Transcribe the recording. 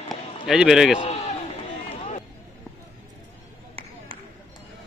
এই যে বের হয়ে গেছে।